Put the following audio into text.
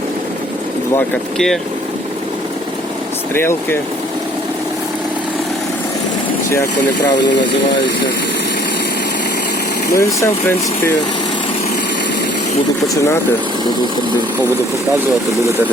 Два катки, стрілки, чи як вони правильно називаються. Ну і все, в принципі, буду починати, буду показувати, будете.